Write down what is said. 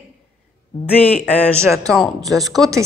des jetons de ce côté.